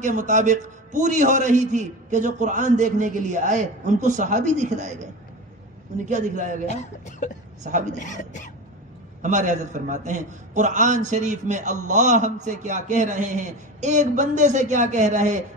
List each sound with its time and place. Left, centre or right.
0.0 s a man's voice: right
6.0 s a man's voice: right
6.7 s speech: left
9.2 s a man's voice: right